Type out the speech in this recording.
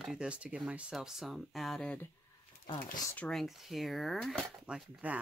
Do this to give myself some added strength here, like that.